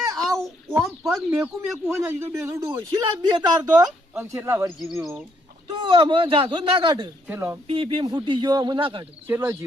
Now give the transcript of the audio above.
આ ઓમ પગ મેકું મેકું હોય ને હજી તો બે તો ડોશી લાગ બે તાર તો. આમ કેટલા વર જીવ્યો? તું અમે જાજો જ ના કાઢ. છેલ્લો? પી પી ફૂટી ગયો, અમે ના કાઢ. છેલ્લો.